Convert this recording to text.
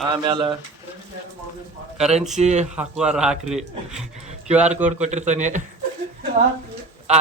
ಆಮ್ಯಾಲ ಕರೆನ್ಸಿ ಹಾಕುವಾರ ಹಾಕ್ರಿ. QR code ಕೊಟ್ಟಿರ್ತಾನೆ.